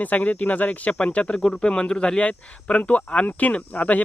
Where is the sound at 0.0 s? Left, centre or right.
Left.